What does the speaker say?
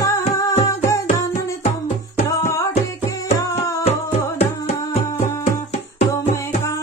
गजानन तुम लौट के आओ ना। तुम।